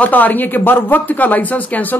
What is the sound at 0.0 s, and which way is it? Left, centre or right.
A woman's voice, left.